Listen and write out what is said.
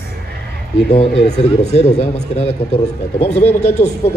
Y no ser groseros, ¿verdad? Más que nada con todo respeto. Vamos a ver, muchachos.